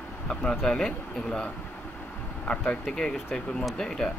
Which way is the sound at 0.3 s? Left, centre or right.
Centre.